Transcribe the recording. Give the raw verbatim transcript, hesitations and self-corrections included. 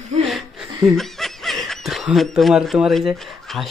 তোমার তোমার এই যে।